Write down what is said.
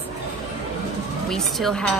We still have